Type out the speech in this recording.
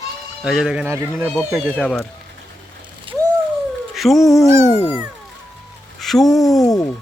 এই যে দেখেন আর্জেন্টিনার বক্ত হইতেছে আবার। শু শু।